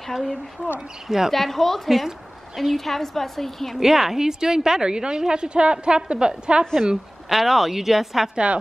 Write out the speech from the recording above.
How we did before. Yep. Dad holds him, and you tap his butt so he can't move. Yeah, he's doing better. You don't even have to tap him at all. You just have to